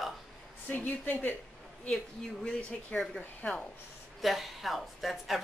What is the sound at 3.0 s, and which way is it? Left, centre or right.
Speech, centre.